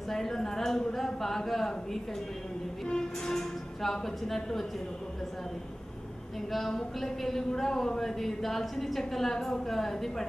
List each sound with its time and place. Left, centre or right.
0.1 s a woman's voice: centre
3.3 s a woman's voice: centre
6.7 s a woman's voice: centre